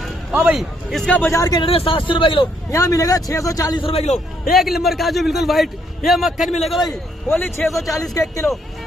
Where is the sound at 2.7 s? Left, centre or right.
Left.